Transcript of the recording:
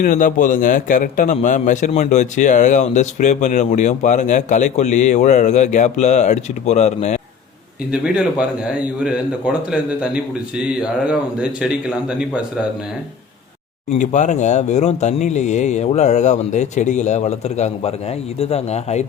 இருந்தால் போதுங்க, கரெக்டாக நம்ம மெஷர்மெண்ட் வச்சு அழகாக வந்து ஸ்ப்ரே பண்ணிட முடியும். பாருங்கள், களைக்கொல்லியை எவ்வளோ அழகாக கேப்பில் அடிச்சுட்டு போகிறாருன்னு. இந்த வீடியோவில் பாருங்கள், இவர் இந்த குளத்துல இருந்து தண்ணி பிடிச்சி அழகாக வந்து செடிக்கெல்லாம் தண்ணி பாய்ச்சுறாருன்னு. இங்கே பாருங்கள், வெறும் தண்ணியிலேயே எவ்வளோ அழகாக வந்து செடிகளை வளர்த்துருக்காங்க பாருங்கள். இதுதாங்க.